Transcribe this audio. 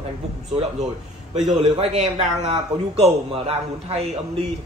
Thanh vô cùng sôi động rồi. Bây giờ nếu các anh em đang có nhu cầu mà đang muốn thay âm ly.